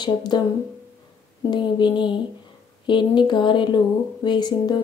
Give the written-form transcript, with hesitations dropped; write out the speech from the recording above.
శబ్దం విని ఎన్ని గారెలు వేసిందో.